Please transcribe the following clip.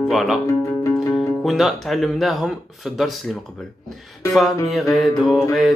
Voilà، كنا تعلمناهم في الدرس اللي من قبل. فا mi ré do ré.